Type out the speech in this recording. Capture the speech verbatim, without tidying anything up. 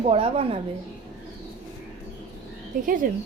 বড়া বানাবে, দেখেছেন?